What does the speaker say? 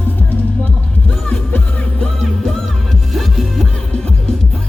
บอกเฮ้ยเฮ้ยเฮ้ยเฮ้ย